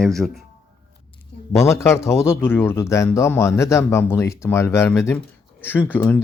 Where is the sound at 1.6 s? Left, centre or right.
Centre.